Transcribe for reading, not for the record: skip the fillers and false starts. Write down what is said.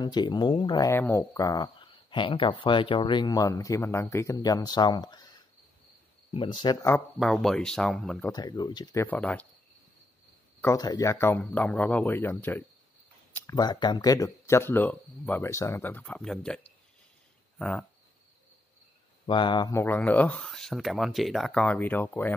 Anh chị muốn ra một hãng cà phê cho riêng mình, khi mình đăng ký kinh doanh xong, mình set up bao bì xong, mình có thể gửi trực tiếp vào đây, có thể gia công đóng gói bao bì cho anh chị và cam kết được chất lượng và vệ sinh an toàn thực phẩm cho anh chị. Đó. Và một lần nữa xin cảm ơn chị đã coi video của em.